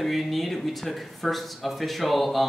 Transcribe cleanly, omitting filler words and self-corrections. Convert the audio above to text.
We took first official